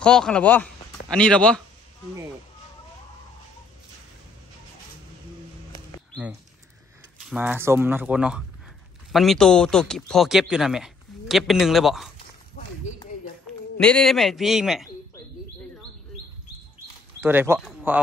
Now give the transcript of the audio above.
ຄອກຫັ້ນລະບໍ່? ອັນນີ້ລະບໍ່? ນີ້ ມາຊົມເນາະທຸກຄົນເນາະ. ມັນມີໂຕພໍເກັບຢູ່ນະແມ່ ເກັບເປັນໜຶ່ງເລີຍບໍ່? ນີ້ໆ ແມ່ ພີ່ອີກແມ່ ໂຕໃດພໍເອົ